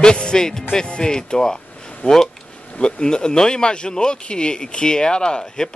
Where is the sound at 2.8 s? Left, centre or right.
Left.